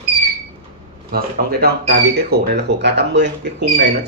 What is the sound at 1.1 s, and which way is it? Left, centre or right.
Speech, right.